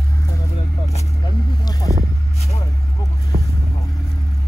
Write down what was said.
Она, блядь, падает. Да не будет она падать. Давай, пробуй.